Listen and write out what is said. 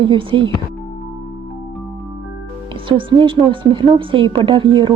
Боюся їх. Ісус ніжно усміхнувся і подав їй руку.